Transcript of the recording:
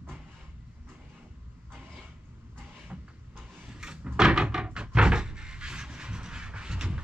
(no speech)